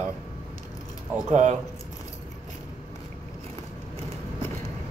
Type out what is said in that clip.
Okay.